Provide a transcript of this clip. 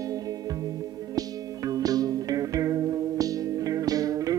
(no speech)